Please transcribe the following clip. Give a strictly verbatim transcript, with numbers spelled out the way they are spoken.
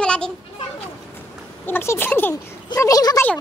Wala din. Di mag-shades ka din. Problema ba yun?